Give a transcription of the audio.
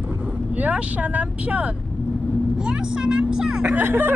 러시아 남편. 러시아 남편.